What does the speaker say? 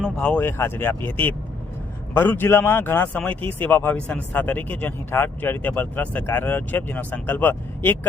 મહાનુભાવોએ હાજરી આપી હતી. ભરૂચ જિલ્લામાં ઘણા સમયથી સેવાભાવી સંસ્થા તરીકે જનહિતાર્થ ચેરિટેબલ ટ્રસ્ટ કાર્યરત છે, જેનો સંકલ્પ એક.